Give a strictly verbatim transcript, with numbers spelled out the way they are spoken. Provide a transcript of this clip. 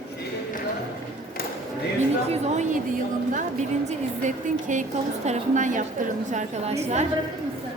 bin iki yüz on yedi yılında birinci İzzettin Keykavus tarafından yaptırılmış arkadaşlar.